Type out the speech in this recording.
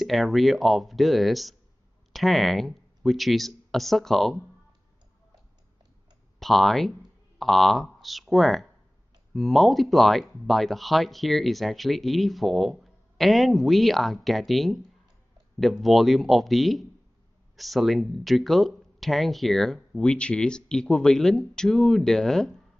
Area of this tank, which is a circle, pi r square, multiplied by the height here is actually 84, and we are getting the volume of the cylindrical tank here, which is equivalent to the